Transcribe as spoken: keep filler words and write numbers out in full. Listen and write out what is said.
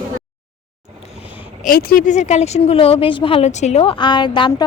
এই থ্রি পিসের কালেকশনগুলো বেশ ভালো ছিল আর দামটা।